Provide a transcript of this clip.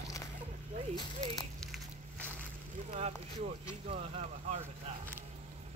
Wait, wait. You're gonna have to show it. She's gonna have a heart attack.